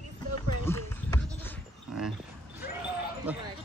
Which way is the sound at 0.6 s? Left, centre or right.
Centre.